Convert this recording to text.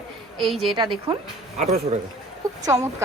এই যে এটা দেখুন, 1800 টাকা। খুব চমৎকার।